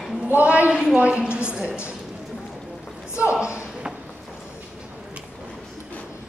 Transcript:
Why you are interested. So,